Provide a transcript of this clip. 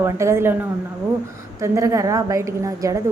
వంటగదిలోనే ఉన్నావు, తొందరగా రా బయటికి, నా జడ.